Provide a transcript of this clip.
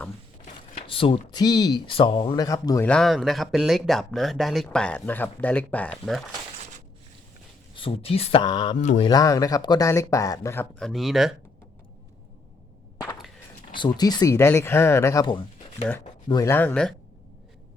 3 สูตรที่2นะครับหน่วยล่างนะครับเป็นเลขดับนะได้เลข8นะครับได้เลข8นะ สูตรที่ 3 หน่วยล่างนะครับก็ได้เลข8นะครับอันนี้นะ สูตรที่ 4 ได้เลข5นะครับผมนะหน่วยล่างนะ